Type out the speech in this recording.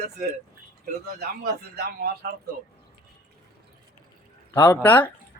খাও একটা।